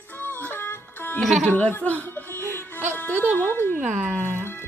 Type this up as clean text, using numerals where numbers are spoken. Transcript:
입에 들어갔어? 어, 뜯어 먹나?